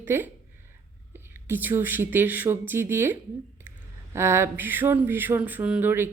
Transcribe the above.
কিছু শীতের সবজি দিয়ে ভীষণ ভীষণ সুন্দর।